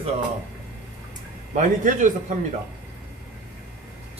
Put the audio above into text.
많이 개조해서 팝니다.